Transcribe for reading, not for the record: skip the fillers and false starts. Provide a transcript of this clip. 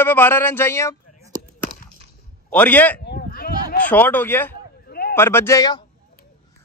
12 run चाहिए अब, और ये शॉर्ट हो गया पर बच जाएगा।